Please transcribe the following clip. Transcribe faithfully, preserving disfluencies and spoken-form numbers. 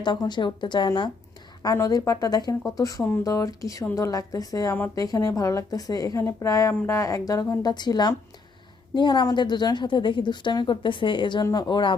তখন সে উঠতে চায় না। আর নদীর পাড়টা দেখেন কত সুন্দর, কি সুন্দর লাগতেছে। আমার তো এখানে ভালো লাগতেছে। এখানে প্রায় আমরা এক দেড় ঘন্টা ছিলাম। নিহান আমাদের দুজনের সাথে দেখি দুষ্টামি করতেছে, এজন্য ওর।